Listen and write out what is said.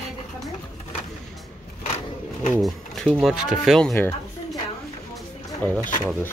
Ooh, too much to film here. Ups and downs, but mostly good. Oh, I saw this.